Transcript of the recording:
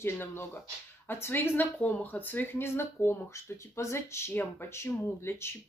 Много. От своих знакомых, от своих незнакомых, что типа зачем, почему, для чего.